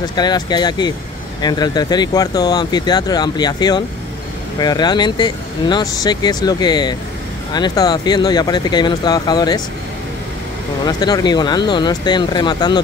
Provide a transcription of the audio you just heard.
Escaleras que hay aquí entre el tercer y cuarto anfiteatro de ampliación, pero realmente no sé qué es lo que han estado haciendo. Ya parece que hay menos trabajadores. Como no estén hormigonando, no estén rematando.